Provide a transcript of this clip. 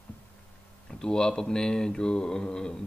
तो आप अपने जो